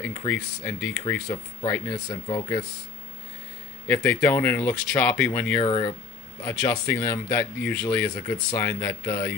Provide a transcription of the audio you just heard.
Increase and decrease of brightness and focus. If they don't and it looks choppy when you're adjusting them, that usually is a good sign that you